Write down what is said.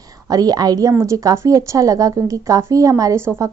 और ये आइडिया मुझे काफ़ी अच्छा लगा क्योंकि काफ़ी हमारे सोफ़ा।